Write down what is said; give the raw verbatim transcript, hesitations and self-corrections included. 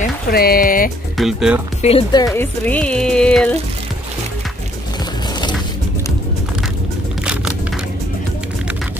Siyempre. Filter. Filter is real.